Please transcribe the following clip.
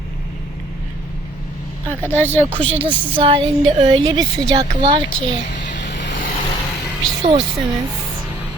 Arkadaşlar, Kuşadası sahilinde öyle bir sıcak var ki. Bir sorsanız.